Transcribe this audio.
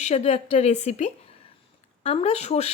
সুস্বাদু একটা রেসিপি। আমরা সর্ষে।